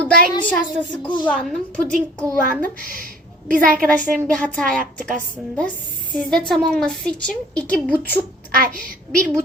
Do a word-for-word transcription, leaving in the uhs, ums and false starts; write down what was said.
Buğday nişastası kullandım. Puding kullandım. Biz arkadaşlarım bir hata yaptık aslında. Sizde tam olması için iki buçuk ay bir buçuk.